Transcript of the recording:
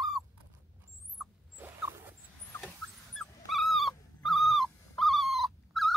(no speech)